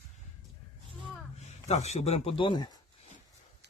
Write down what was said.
Так, все, беремо поддони.